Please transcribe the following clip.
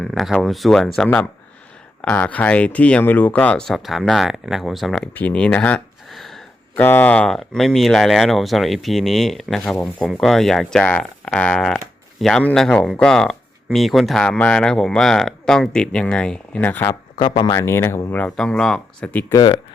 นะครับผมส่วนสำหรับ ใครที่ยังไม่รู้ก็สอบถามได้นะครับผมสำหรับ EP นี้นะฮะ ก็ไม่มีอะไรแล้วนะผมสำหรับ EP นี้นะครับผมก็อยากจะ ย้ำนะครับผมก็มีคนถามมานะครับผมว่าต้องติดยังไงนะครับ ก็ประมาณนี้นะครับผมเราต้องลอกสติกเกอร์